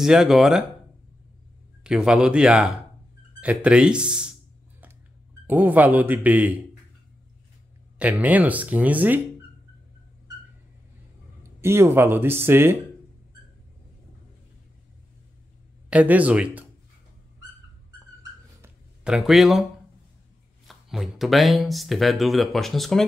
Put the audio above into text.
Dizer agora que o valor de A é 3, o valor de B é menos 15 e o valor de C é 18. Tranquilo? Muito bem. Se tiver dúvida, poste nos comentários.